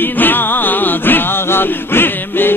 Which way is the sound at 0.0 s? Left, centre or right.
Left.